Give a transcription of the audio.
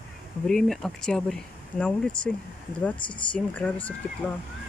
Время октябрь. На улице 27 градусов тепла.